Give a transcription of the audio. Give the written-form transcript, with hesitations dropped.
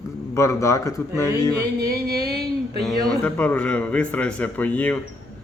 Бардака тут навів. Не-не-не, поел. О, тепер уже висрався, поїв.